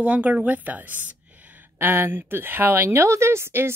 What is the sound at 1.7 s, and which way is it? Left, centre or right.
Speech, right.